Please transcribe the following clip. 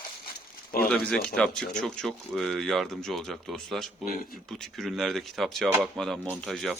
Burada bize kitapçık çok çok yardımcı olacak dostlar. Bu tip ürünlerde kitapçığa bakmadan montaj yap.